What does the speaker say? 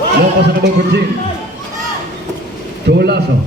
Long pass to number 14. To Lasso.